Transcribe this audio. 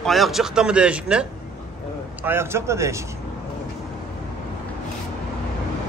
Ayakçık da mı değişik ne? Evet. Ayakçık da değişik. Evet.